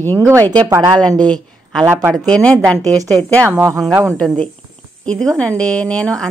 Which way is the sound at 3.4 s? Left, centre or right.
Right.